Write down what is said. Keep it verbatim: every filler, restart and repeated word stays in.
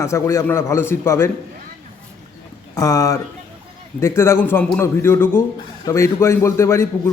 আশা করি আপনারা ভালো সিট পাবেন। আর দেখতে থাকুন সম্পূর্ণ ভিডিওটুকু। তবে এইটুকু আমি বলতে পারি, পুকুর।